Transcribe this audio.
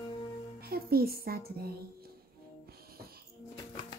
Happy Saturday.